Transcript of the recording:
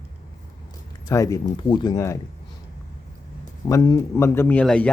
ใช่ดิมึงพูดก็ง่ายดิ มันจะมีอะไรยาก